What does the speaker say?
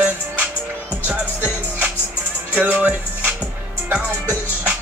Chopsticks, kilo it, down bitch.